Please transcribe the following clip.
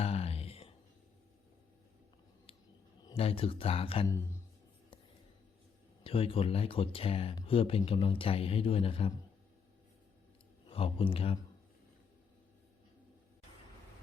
ได้ศึกษากัน ช่วยกดไลค์กดแชร์เพื่อเป็นกำลังใจให้ด้วยนะครับ ขอบคุณครับ